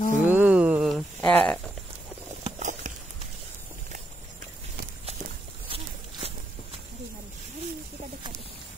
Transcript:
Ya. Mari, mari, mari kita dekat.